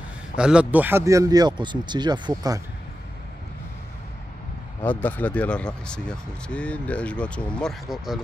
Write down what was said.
على الضحى ديال الياقوت من اتجاه فوقان. هاد الدخلة ديالها الرئيسية خوتي، اللي عجباتهم مرحبا.